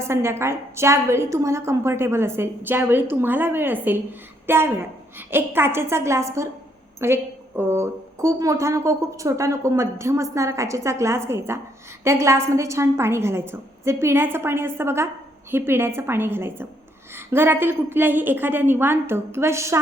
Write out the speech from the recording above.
संध्याकाळ, ज्यावेळी तुम्हाला कम्फर्टेबल असेल, ज्यावेळी तुम्हाला वेळ असेल त्या वेळात एक काचेचा ग्लासभर, म्हणजे खूप मोठा नको, खूप छोटा नको, मध्यम असणारा काचेचा ग्लास घ्यायचा. त्या ग्लासमध्ये छान पाणी घालायचं. जे पिण्याचं पाणी असतं बघा, हे पिण्याचं पाणी घालायचं. घरातील कुठल्याही एखाद्या निवांत किंवा शांत.